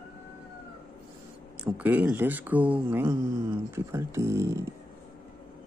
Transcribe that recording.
Oke, let's go, Meng Vivaldi.